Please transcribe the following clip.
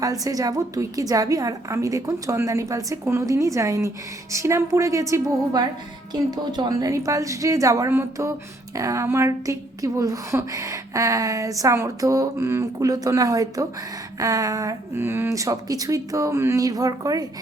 পালসে যাব, তুই কি যাবি? আর আমি দেখুন চন্দ্রানী পালসে কোনো দিনই যাইনি। শ্রীরামপুরে গেছি বহুবার, কিন্তু চন্দ্রানী পালসে যাওয়ার মতো আমার ঠিক কী বলবো সামর্থ্য কুলোতো না হয়তো। সব কিছুই তো নির্ভর করে।